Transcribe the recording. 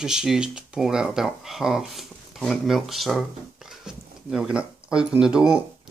Just poured out about half a pint of milk, so now we're going to open the door.